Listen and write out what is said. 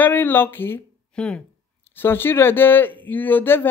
Very lucky. Some children dey, you go dey.